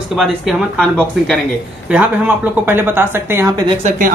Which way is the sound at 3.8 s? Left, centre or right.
Right.